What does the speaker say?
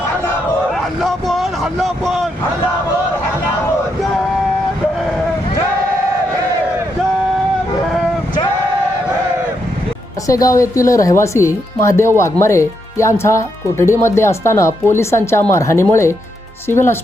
हल्ला बोल, हल्ला बोल, जय भीम, जय भीम, जय भीम. कासेगाव येथील रहिवासी महादेव वाघमारे यांचा कोठडीमध्ये असताना पोलिसांच्या मारहाणीमुळे सिव्हिल.